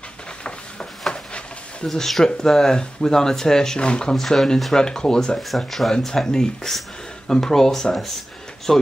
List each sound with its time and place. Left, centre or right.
1.1 s a sound: centre
1.9 s speech: centre
3.8 s speech: left
4.1 s speech: centre
5.7 s speech: centre
6.2 s speech: centre